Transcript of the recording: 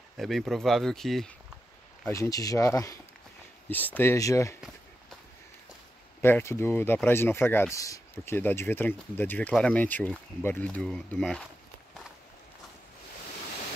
É bem provável que a gente já esteja perto da Praia de Naufragados, porque dá de ver claramente o barulho do mar.